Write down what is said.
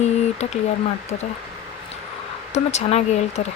ನೀಟಾಗಿ ಕ್ಲಿಯರ್ ಮಾಡ್ತಾರೆ. ತುಂಬ ಚೆನ್ನಾಗಿ ಹೇಳ್ತಾರೆ.